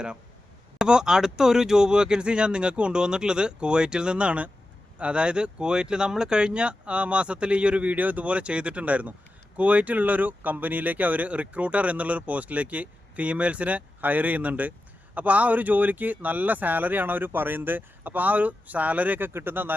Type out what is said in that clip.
അപ്പോൾ അടുത്ത ഒരു ജോബ് വേക്കൻസി ഞാൻ നിങ്ങൾക്ക് കൊണ്ടുവന്നിട്ടുള്ളത് കുവൈറ്റിൽ നിന്നാണ്. അതായത് കുവൈറ്റിൽ നമ്മൾ കഴിഞ്ഞ മാസത്തിൽ ഈ ഒരു വീഡിയോ ഇതുപോലെ ചെയ്തിട്ടുണ്ടായിരുന്നു. കുവൈറ്റിലുള്ളൊരു കമ്പനിയിലേക്ക് അവർ റിക്രൂട്ടർ എന്നുള്ളൊരു പോസ്റ്റിലേക്ക് ഫീമെയിൽസിനെ ഹയർ ചെയ്യുന്നുണ്ട്. അപ്പോൾ ആ ഒരു ജോലിക്ക് നല്ല സാലറിയാണ് അവർ പറയുന്നത്. അപ്പോൾ ആ ഒരു സാലറിയൊക്കെ കിട്ടുന്ന.